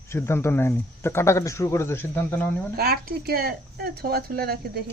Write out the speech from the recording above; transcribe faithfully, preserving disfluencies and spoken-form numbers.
সিদ্ধান্ত নেয়নি তো কাটাকাটি শুরু করেছে, সিদ্ধান্ত নেওনি মানে? কাটছি কে ছোয়া তুলে রাখি দেখি।